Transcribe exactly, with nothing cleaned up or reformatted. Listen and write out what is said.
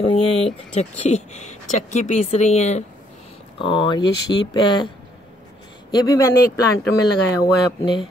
हुई हैं, एक चक्की चक्की पीस रही हैं। और ये शीप है, ये भी मैंने एक प्लांटर में लगाया हुआ है अपने।